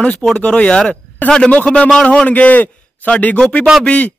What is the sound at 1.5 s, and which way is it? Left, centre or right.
Speech, left.